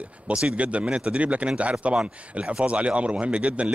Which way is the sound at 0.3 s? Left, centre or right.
Right.